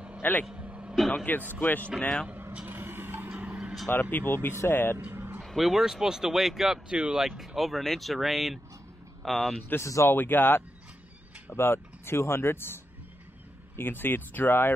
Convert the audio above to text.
Ellie, don't get squished now. A lot of people will be sad. We were supposed to wake up to like over an inch of rain. This is all we got, about 200ths. You can see it's dry.